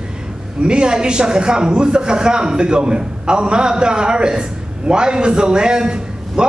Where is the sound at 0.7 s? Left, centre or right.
Right.